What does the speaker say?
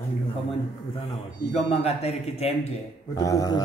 이렇게 하면 이것만 갖다 이렇게 대면 돼. 아.